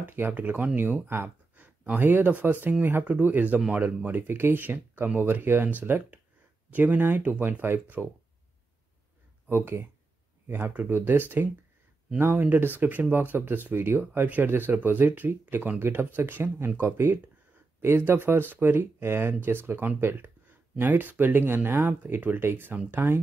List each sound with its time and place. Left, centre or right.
0.0 s speech: right
9.5 s speech: right